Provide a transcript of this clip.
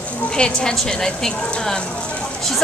Pay attention. I think she's